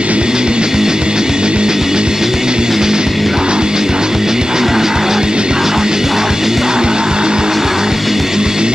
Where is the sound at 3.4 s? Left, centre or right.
Centre.